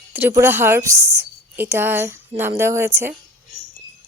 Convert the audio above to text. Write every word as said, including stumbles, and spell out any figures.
Tripura herbs এটার নাম দেওয়া হয়েছে।